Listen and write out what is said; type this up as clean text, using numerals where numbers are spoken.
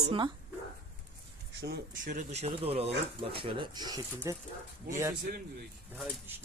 Kısmı. Şunu şöyle dışarı doğru alalım. Bak şöyle şu şekilde. Bunu keselim direkt. Hayır.